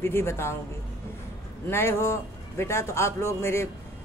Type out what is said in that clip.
विधि बताऊंगी। नए हो बेटा तो आप लोग मेरे।